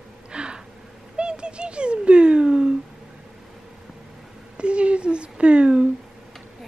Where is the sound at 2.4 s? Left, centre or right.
Centre.